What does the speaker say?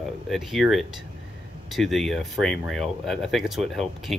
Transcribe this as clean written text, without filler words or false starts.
adhere it to the frame rail. I think it's what helped kink.